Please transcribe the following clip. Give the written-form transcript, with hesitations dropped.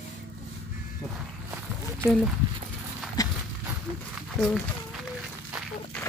चलो। तो।